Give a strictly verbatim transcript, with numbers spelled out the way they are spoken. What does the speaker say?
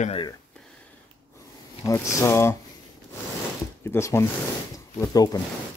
Generator. Let's uh, get this one ripped open.